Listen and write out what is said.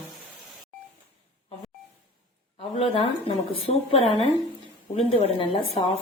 அவ்வளோதான், நமக்கு சூப்பரான உளுந்து வடை நல்லா சாஃப்ட்.